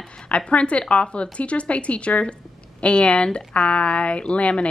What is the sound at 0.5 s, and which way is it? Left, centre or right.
A woman's voice, left.